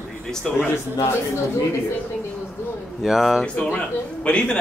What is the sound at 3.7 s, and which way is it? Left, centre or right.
Speech, left.